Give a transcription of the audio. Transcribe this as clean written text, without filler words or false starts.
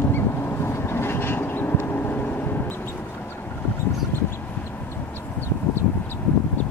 (no speech)